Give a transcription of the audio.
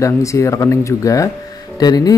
ngisi rekening juga. Dan ini